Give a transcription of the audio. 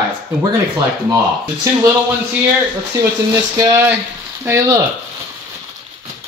And we're gonna collect them all. The two little ones here, let's see what's in this guy. Hey, look.